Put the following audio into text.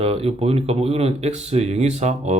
자, 이거 보니까 뭐 이거는 x 024.